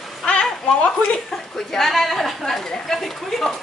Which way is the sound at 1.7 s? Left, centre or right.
Centre.